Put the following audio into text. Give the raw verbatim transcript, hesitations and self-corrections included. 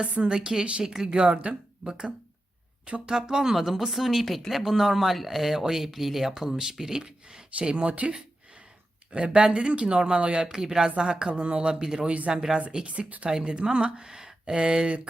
Arasındaki şekli gördüm. Bakın. Çok tatlı olmadım. Bu suni ipekle, bu normal e, oya ipliğiyle yapılmış bir ip. Şey, motif. E, ben dedim ki normal oya ipliği biraz daha kalın olabilir. O yüzden biraz eksik tutayım dedim ama e,